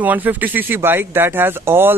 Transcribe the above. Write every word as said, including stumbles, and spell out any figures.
one fifty c c bike that has all.